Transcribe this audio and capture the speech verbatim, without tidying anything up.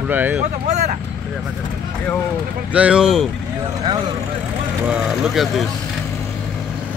आयो। जय हो। Look at this.